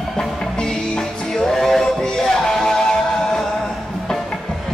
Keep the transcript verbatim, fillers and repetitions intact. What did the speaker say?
Ethiopia.